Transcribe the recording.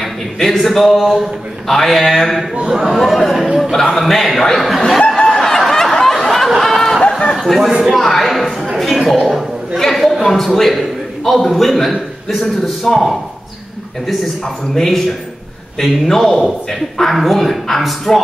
Invincible, I am, but I'm a man, right? This is why people get hooked onto it. All the women listen to the song. And this is affirmation. They know that I'm woman, I'm strong.